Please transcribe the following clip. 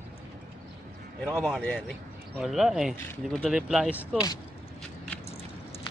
Meron ka bang aliyeri? Wala eh. Hindi ko dala yung plais ko.